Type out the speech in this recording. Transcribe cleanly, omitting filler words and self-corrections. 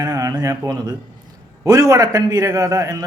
ഞാൻ പോകുന്നത്. ഒരു വടക്കൻ വീരഗാഥ എന്ന.